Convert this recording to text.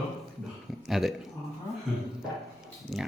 അതെ.